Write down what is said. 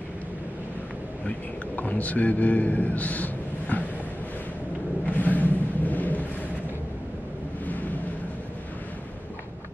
はい、完成です。